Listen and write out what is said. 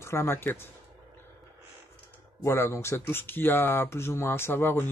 La maquette. Voilà, donc c'est tout ce qu'il y a plus ou moins à savoir au